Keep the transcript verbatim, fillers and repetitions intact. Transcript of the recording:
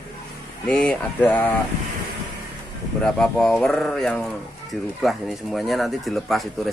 Ini ada beberapa power yang dirubah, ini semuanya nanti dilepas itu.